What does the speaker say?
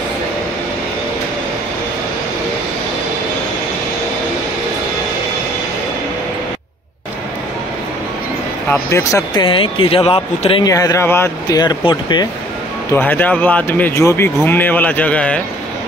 आप देख सकते हैं कि जब आप उतरेंगे हैदराबाद एयरपोर्ट पे तो हैदराबाद में जो भी घूमने वाला जगह है।